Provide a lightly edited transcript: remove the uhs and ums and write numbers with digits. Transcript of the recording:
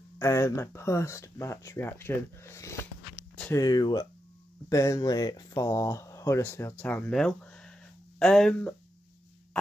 My post-match reaction to Burnley 4, Huddersfield Town 0.